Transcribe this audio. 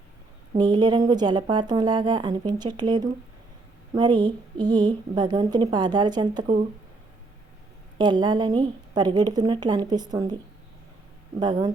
నీలిరంగు జలపాతంలాగా అనిపించట్లేదు. మరి ఈ భగవంతుని పాదాల చెంతకు వెళ్ళాలని పరిగెడుతున్నట్లు అనిపిస్తుంది. భగవంతుని.